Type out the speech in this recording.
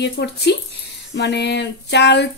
ইয়ে করছি, মানে চাল।